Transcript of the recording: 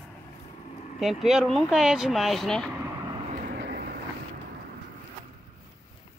Tempero nunca é demais, né?